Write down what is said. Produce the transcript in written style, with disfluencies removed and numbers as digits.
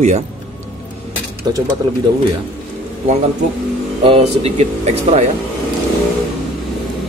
Ya. Kita coba terlebih dahulu ya. Tuangkan fluk sedikit ekstra ya.